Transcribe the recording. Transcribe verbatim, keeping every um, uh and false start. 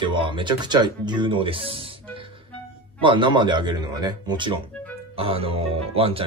てはめちゃくちゃ有能です。まあ生であげるのはね、もちろん、あのー、ワンちゃん。